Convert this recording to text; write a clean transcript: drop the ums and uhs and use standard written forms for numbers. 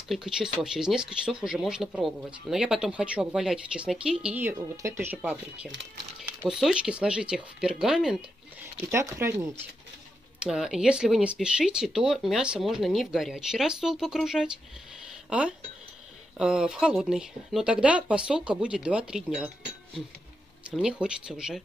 Несколько часов. Через несколько часов уже можно пробовать. Но я потом хочу обвалять в чесноке и вот в этой же паприке. Кусочки, сложить их в пергамент и так хранить. Если вы не спешите, то мясо можно не в горячий рассол погружать, а в холодный. Но тогда посолка будет 2-3 дня. Мне хочется уже.